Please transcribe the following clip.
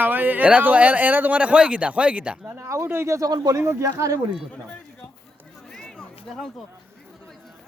এরা তোমারে কয় কিতা, কয় কিতা? না, না, আউট হয়ে গেছে, এখন বোলিংও গিয়া কারে বোলিং করতাম?